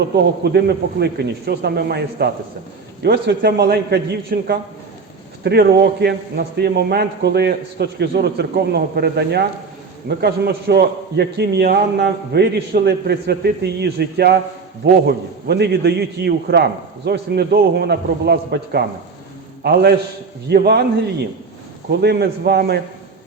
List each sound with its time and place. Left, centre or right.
0.4 s a man's voice: right
22.0 s a man's voice: right